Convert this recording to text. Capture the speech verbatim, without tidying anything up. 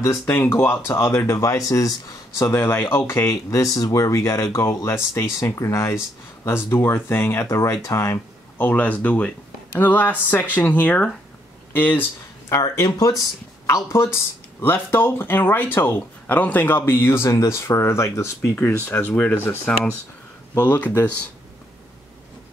This thing go out to other devices, so they're like, okay, this is where we gotta go. Let's stay synchronized. Let's do our thing at the right time. Oh, let's do it. And the last section here is our inputs, outputs, lefto, and righto. I don't think I'll be using this for like the speakers, as weird as it sounds, but look at this.